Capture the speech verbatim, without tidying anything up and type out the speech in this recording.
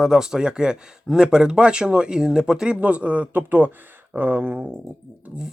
Законодавства, яке не передбачено і не потрібно, е, тобто ем,